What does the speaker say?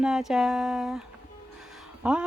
하자.